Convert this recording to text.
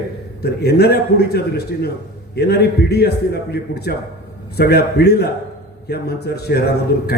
तर येणाऱ्या पिढीच्या दृष्टीनं, येणारी पिढी असतील आपली, पुढच्या सगळ्या पिढीला या मंचर शहरामधून.